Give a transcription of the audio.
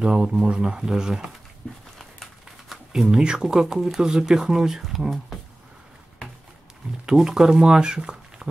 Да, вот можно даже и нычку какую-то запихнуть. И тут кармашек.